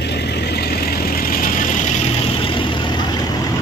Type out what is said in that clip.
(no speech)